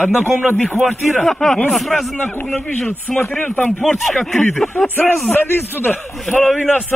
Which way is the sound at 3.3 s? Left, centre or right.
Left.